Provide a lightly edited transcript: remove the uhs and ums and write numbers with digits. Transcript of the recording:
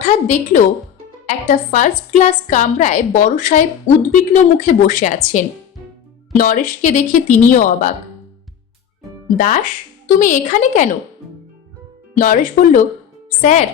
হঠাৎ দেখল একটা ফার্স্ট ক্লাস কামরায় বড় সাহেব উদ্বিগ্ন মুখে বসে আছেন। নরেশকে দেখে তিনিও অবাক। দাস, তুমি এখানে কেন? নরেশ বলল, স্যার।